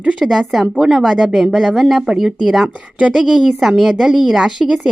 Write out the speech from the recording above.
ಅದೃಷ್ಟದ ಸಂಪೂರ್ಣವಾದ ಬೆಂಬಲವನ್ನು ಪಡೆಯುತ್ತೀರಾ. ಜೊತೆಗೆ ಈ ಸಮಯದಲ್ಲಿ ಈ ರಾಶಿಗೆ.